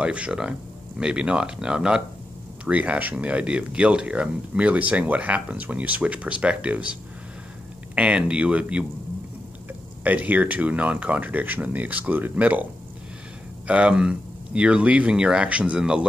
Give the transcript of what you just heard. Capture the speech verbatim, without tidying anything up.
Life, should I? Maybe not. Now, I'm not rehashing the idea of guilt here. I'm merely saying what happens when you switch perspectives and you, you adhere to non-contradiction in the excluded middle. Um, you're leaving your actions in the